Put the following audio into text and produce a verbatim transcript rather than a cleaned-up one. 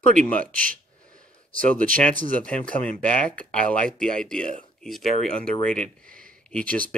Pretty much. So the chances of him coming back, I like the idea. He's very underrated. He's just been